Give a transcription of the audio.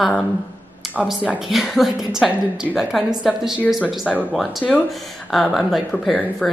Obviously I can't like attend and do that kind of stuff this year as much as I would want to. I'm like preparing for